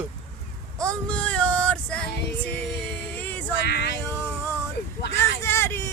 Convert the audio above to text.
Olmuyor sensiz olmuyor. Gözlerim.